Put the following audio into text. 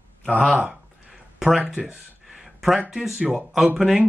Aha! Practice. Practice your opening.